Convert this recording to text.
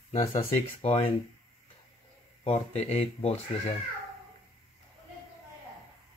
Nasa 6.48 volts na siya.